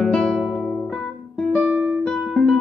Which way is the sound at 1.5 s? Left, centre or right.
Centre.